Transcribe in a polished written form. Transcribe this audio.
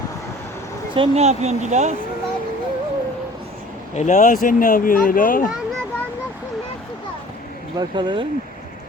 Sen ne yapıyorsun Dila? Ela sen ne yapıyorsun Ela? Bana su ne çıkar? Bakalım.